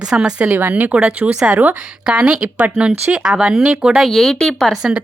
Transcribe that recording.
సమస్యలు ఇవన్నీ కూడా చూశారు. కానీ ఇప్పటి నుంచి అవన్నీ కూడా 80%